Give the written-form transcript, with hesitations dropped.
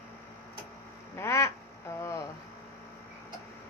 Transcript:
Na. Oh.